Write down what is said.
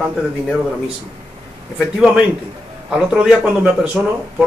De dinero de la misma. Efectivamente, al otro día cuando me apersono por